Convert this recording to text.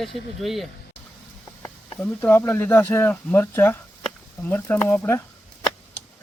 Recipe જોઈએ. તો મિત્રો, આપણે લીધા છે મરચાં. મરચાંનું આપણે